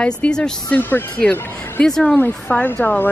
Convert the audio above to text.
Guys, these are super cute. These are only $5.